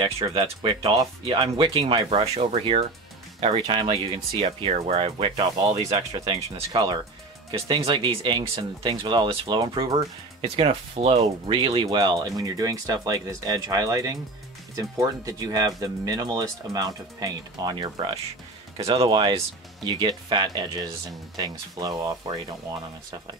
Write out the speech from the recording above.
Extra of that's wicked off. Yeah, I'm wicking my brush over here every time, like you can see up here where I've wicked off all these extra things from this color, because things like these inks and things with all this flow improver, it's going to flow really well. And when you're doing stuff like this edge highlighting, it's important that you have the minimalist amount of paint on your brush, because otherwise you get fat edges and things flow off where you don't want them and stuff like